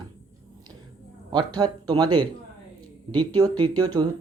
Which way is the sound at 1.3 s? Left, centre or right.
Centre.